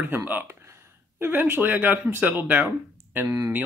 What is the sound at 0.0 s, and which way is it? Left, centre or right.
Speech, right.